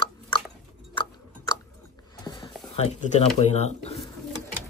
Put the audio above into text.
Hai, du-te înapoi la.